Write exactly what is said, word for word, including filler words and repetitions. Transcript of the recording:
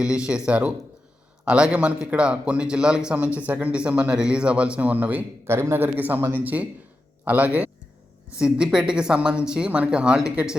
Release చేశారు. అలాగే మనకి ఇక్కడ కొన్ని జిల్లాలకు సంబంధించి సెకండ్ డిసెంబర్న రిలీజ్ అవ్వాల్సి ఉన్నవి. కరీంనగర్కి సంబంధించి, అలాగే సిద్దిపేటకి సంబంధించి మనకి హాల్ టికెట్స్.